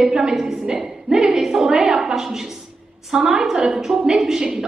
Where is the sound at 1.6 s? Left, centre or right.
Right.